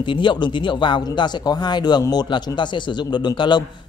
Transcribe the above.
Tín hiệu, đường tín hiệu vào của chúng ta sẽ có hai đường, một là chúng ta sẽ sử dụng được đường ca lông.